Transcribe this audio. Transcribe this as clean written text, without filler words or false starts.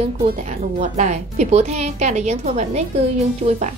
គួរតែអនុវត្តដែរ ពីព្រោះថាការដែលយើងធ្វើបែបនេះគឺយើងជួយប